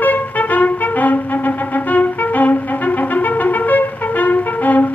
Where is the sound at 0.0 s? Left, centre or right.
Left.